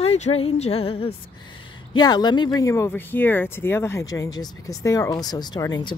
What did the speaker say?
Hydrangeas. Yeah, let me bring you over here to the other hydrangeas because they are also starting to